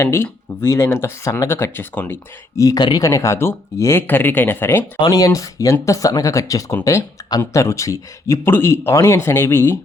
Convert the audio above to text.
అండి వీలైనంత సన్నగా కట్ చేసుకోండి. ఈ కర్రీకనే కాదు, ఏ కర్రీకైనా సరే ఆనియన్స్ ఎంత సన్నగా కట్ చేసుకుంటే అంత రుచి. ఇప్పుడు ఈ ఆనియన్స్ అనేవి